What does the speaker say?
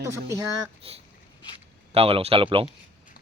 Ito sa pihak. Kaon kalong scallop long.